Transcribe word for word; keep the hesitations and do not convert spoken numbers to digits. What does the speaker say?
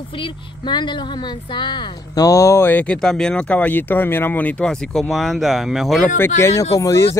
Sufrir, mándelos a amansar. No, es que también los caballitos se miran bonitos así como andan. Mejor Pero los pequeños, como dice.